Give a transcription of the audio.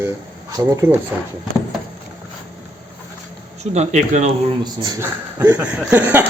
Tam oturmadı sanki. Şuradan ekrana vurur musunuz?